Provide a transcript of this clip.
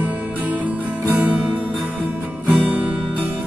(no speech)